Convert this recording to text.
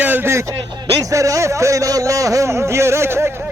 Geldik. Bizleri affeyle Allah'ım diyerek.